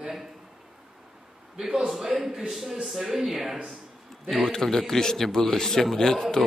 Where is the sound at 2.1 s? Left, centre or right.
Right.